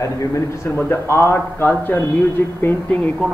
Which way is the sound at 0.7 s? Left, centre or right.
Left.